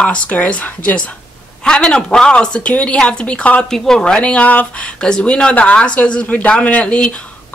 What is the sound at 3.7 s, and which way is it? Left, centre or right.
A woman's voice, centre.